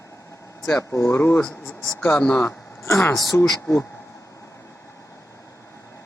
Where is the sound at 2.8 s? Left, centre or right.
Left.